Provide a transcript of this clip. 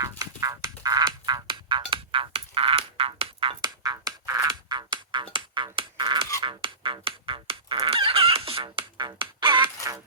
(no speech)